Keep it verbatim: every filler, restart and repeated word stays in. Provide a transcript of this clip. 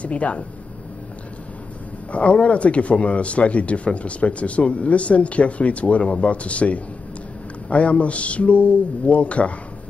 To be done? I'll rather take it from a slightly different perspective. So listen carefully to what I'm about to say. I am a slow walker.